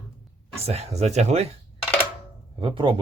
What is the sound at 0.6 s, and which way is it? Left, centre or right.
Speech, right.